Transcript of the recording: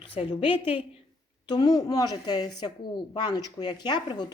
ся любити. Тому можете сяку баночку, як я, приготувати.